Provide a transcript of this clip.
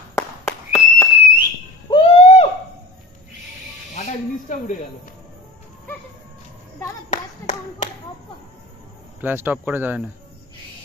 ফাটা জিনিসটা উড়ে গেল। দাদা, ফ্ল্যাশটা অন করে অফ কর। ফ্ল্যাশ অফ করে যায় না।